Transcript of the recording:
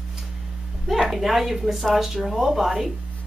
There, now you've massaged your whole body.